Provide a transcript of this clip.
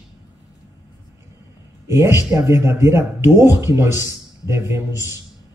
Esta é a verdadeira dor que nós devemos.